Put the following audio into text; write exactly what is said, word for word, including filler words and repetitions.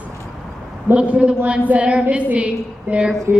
Look for the ones that are missing their